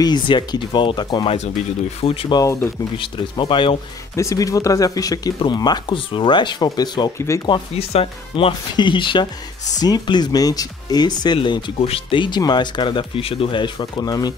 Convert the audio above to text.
Easy aqui de volta com mais um vídeo do eFootball 2023 Mobile. Nesse vídeo vou trazer a ficha aqui pro Marcus Rashford, pessoal, que veio com uma ficha simplesmente excelente. Gostei demais, cara, da ficha do Rashford. A Konami